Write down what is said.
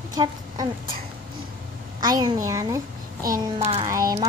Iron Man in my